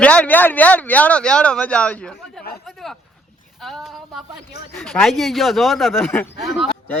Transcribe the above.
Bed bed bed બેડો બેડો, મજા આવશે. ભાગી ગયો, જો તો તમે. જય.